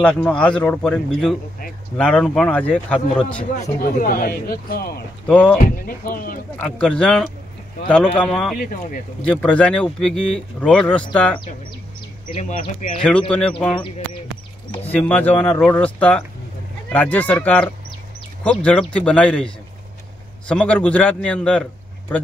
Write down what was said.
લાખનો આ જ રોડ પર એક બીજું નાણાંનું પણ આજે ખાતમુહૂર્ત છે. તો આ કરજણ તાલુકામાં જે પ્રજાને ઉપયોગી રોડ રસ્તા, ખેડૂતોને પણ સીમમાં જવાના રોડ રસ્તા રાજ્ય સરકાર ખૂબ ઝડપથી બનાવી રહી છે. સમગ્ર ગુજરાતની અંદર.